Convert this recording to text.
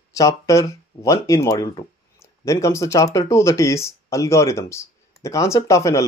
chapter 1 in module 2. Then comes the chapter 2, that is algorithms. The concept of an